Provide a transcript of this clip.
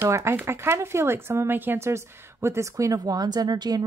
So I kind of feel like some of my Cancers with this Queen of Wands energy in